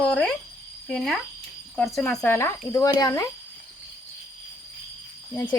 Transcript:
ചോറ് പിന്നെ കുറച്ച് മസാല ഇതുപോലെയാണ് ഞാൻ.